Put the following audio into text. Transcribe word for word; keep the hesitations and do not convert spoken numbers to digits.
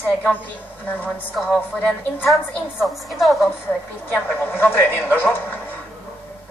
Til Grand Prix, men han skal ha for en intens innsats i dagene før Birken. Det er godt en kan trene innendørs òg.